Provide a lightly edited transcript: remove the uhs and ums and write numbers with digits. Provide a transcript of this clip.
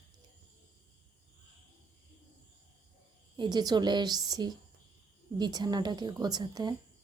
এই যে চলে এসেছি বিছানাটাকে গোছাতে।